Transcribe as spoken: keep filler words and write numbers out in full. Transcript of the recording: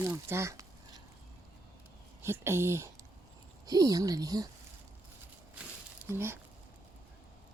น้องจ้า เฮ็ดไอ้ เฮ็ดอิหยังล่ะนี่ฮะ เห็นไหม?